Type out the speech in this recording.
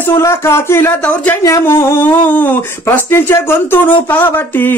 కాకీల దౌర్జన్యము, ప్రశ్నించే గొంతును పగబట్టి.